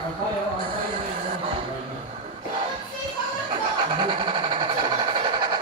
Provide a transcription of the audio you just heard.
I'll buy you an right now.